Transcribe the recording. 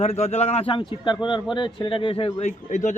ধারে দরজা লাগানো আছে। আমি চিৎকার করার পরে ছেলেটাকে এসে এই দরজা।